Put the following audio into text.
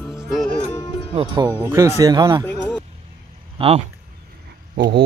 โอ้โห เครื่องเสียงเขานะ เอา โอ้โห